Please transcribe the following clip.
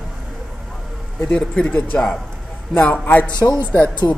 It did a pretty good job. Now, I chose that tool.